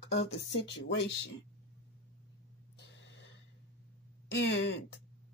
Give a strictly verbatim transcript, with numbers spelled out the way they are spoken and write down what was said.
Of the situation. And